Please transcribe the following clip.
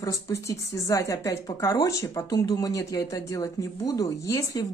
Распустить, связать опять покороче. Потом думаю, нет, я это делать не буду. Если